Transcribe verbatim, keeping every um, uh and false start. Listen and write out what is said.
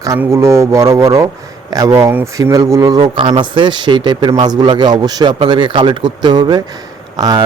কানগুলো বড় বড় এবং ফিমেলগুলোরও কান আছে, সেই টাইপের মাছগুলোকে অবশ্যই আপনাদেরকে কালেক্ট করতে হবে। আর।